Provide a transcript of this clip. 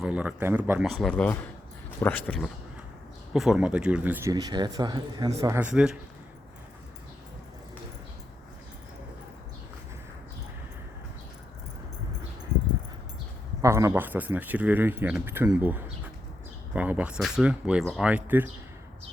Olaraq dəmir barmaqlarda quraşdırılıb. Bu formada gördüyünüz geniş həyət sahəsidir. Bağına, bağçasına fikir verin. Yəni bütün bu bağı bağçası bu evə aiddir.